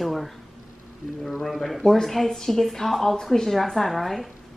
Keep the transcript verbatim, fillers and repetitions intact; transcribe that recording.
Door. You run back Worst case, she gets caught, all the squishes are outside, right?